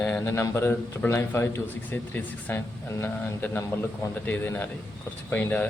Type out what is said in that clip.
എന്റെ നമ്പർ 99952 68369 എന്ന എന്റെ നമ്പറിൽ കോൺടാക്ട് ചെയ്ത് കഴിഞ്ഞാൽ കുറച്ച് പെയിൻറ്റ്.